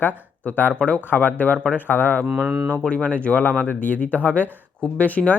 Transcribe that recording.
তো তারপরেও খাবার দেওয়ার পরে সামান্য পরিমাণে জল আমাদের দিয়ে দিতে হবে, খুব বেশি নয়।